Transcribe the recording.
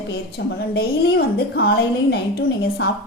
பேரிச்சம்பழம் டெய்லியும் வந்து காலையிலையும் நைட்டும் நீங்கள் சாப்பிட்டு.